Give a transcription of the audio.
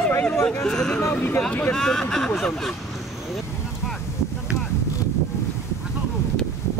Final against Helena, we get 32 or something.